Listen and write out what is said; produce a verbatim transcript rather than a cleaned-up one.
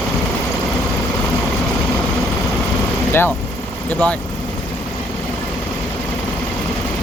แล้วเรียบร้อย.